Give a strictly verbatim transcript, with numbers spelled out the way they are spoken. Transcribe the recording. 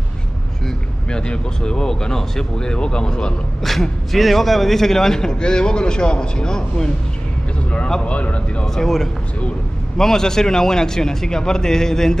Sí. Mira, tiene el coso de Boca, no, si es porque es de Boca vamos a llevarlo. Si es de Boca, dice que lo van a... Porque es de Boca lo llevamos, si no. Bueno. Esto se lo habrán Ah, robado y lo habrán tirado acá. Seguro. Seguro. Vamos a hacer una buena acción, así que aparte de, de entrar.